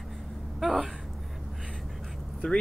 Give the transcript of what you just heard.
Oh. 3.